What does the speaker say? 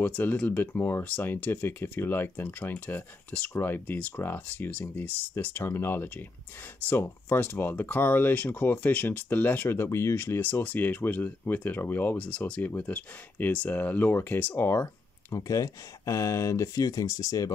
It's a little bit more scientific, if you like, than trying to describe these graphs using this terminology. So, first of all, the correlation coefficient, the letter that we usually associate with it, or we always associate with it, is lowercase r. Okay, and a few things to say about